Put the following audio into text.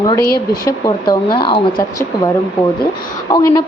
அவங்களுடைய பிஷப் ஒருத்தவங்க அவங்க சர்ச்சுக்கு வரும்போது அவங்க என்ன.